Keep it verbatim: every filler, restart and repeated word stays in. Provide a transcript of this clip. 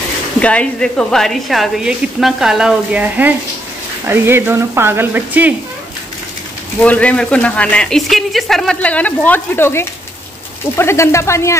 Guys देखो बारिश आ गई है, कितना काला हो गया है। और ये दोनों पागल बच्चे बोल रहे हैं मेरे को नहाना है। इसके नीचे सर मत लगाना, बहुत पिटोगे, ऊपर से गंदा पानी।